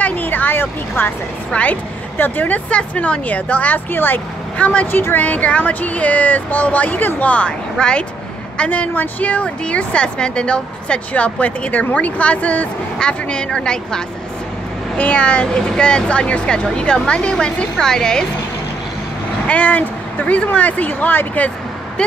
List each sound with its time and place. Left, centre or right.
0.0 s a sound: left
1.5 s a woman's voice: left
2.1 s speech: left
2.7 s speech: left
4.6 s a woman's voice: left
7.7 s speech: centre
8.5 s a woman's voice: left; by 18.2 s centre
19.4 s speech: left